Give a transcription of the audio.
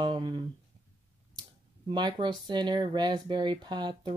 Micro Center Raspberry Pi